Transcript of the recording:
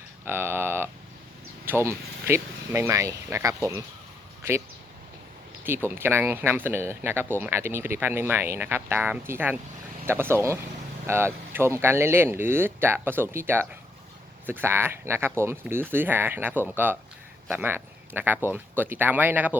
ชมคลิปใหม่ๆนะครับผม คลิป ที่ผมกำลังนำเสนอนะครับผมอาจจะมีผลิตภัณฑ์ใหม่ๆนะครับตามที่ท่านจะประสงค์ ชมกันเล่นๆหรือจะประสงค์ที่จะ ศึกษานะครับผมหรือซื้อหานะครับผมก็สามารถนะครับผมกดติดตามไว้นะครับผม